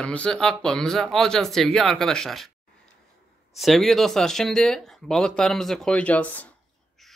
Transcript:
Akvaryumumuza alacağız sevgili arkadaşlar. Sevgili dostlar, şimdi balıklarımızı koyacağız.